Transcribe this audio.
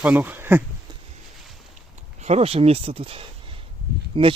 Хороше місце тут. Не.